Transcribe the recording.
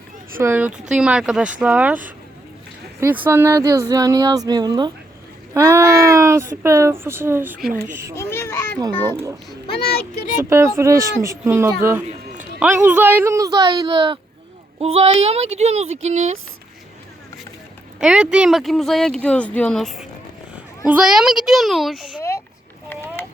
Şöyle tutayım arkadaşlar. Filsan nerede yazıyor? Hani yazmıyor bunda. Ha, süper freshmiş. Allah Allah. Bana kürek Süper freshmiş bunun adı. Ay uzaylı muzaylı. Uzaya mı gidiyorsunuz ikiniz? Evet deyin bakayım, uzaya gidiyoruz diyorsunuz. Uzaya mı gidiyorsunuz? Evet. Evet.